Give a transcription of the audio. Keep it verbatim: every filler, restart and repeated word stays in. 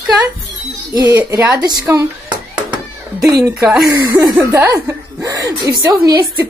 И рядышком дынька, да? И все вместе.